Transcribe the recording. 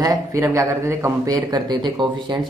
है। फिर हम क्या करते थे, कंपेयर करते थे कोफिशिएंट्स।